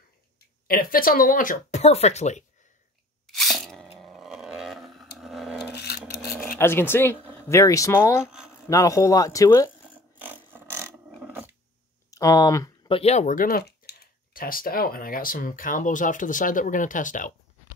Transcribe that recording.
And it fits on the launcher perfectly. As you can see, very small, not a whole lot to it. But yeah, we're gonna test out, and I got some combos off to the side that we're gonna test out.